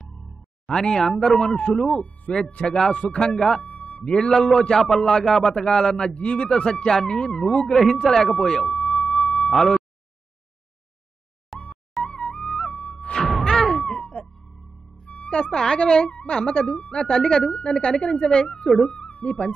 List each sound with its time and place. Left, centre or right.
0.7 s speech: centre
2.0 s a woman's voice: left
2.7 s speech: centre
3.6 s a man's voice: left
6.1 s speech: left; by 9.8 s centre
11.5 s music: centre
13.2 s music: centre
13.7 s cat: centre
13.9 s music: centre
15.0 s a woman's voice: left